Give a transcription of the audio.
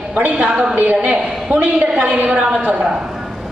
வலி தாங்க முடியலன்னு குனிந்த தலை நிமிராம சொல்றான்.